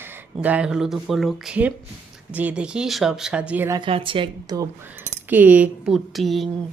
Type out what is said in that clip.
গায়ে হলুদ উপলক্ষে। যে দেখি সব সাজিয়ে রাখা আছে একদম, কেক, পুডিং।